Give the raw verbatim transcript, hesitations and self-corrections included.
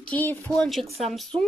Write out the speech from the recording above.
Телефончик Samsung.